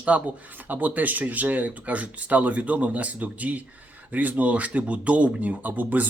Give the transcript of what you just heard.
Штабу, або те, що вже, як то кажуть, стало відомо внаслідок дій різного штибу довбнів або без.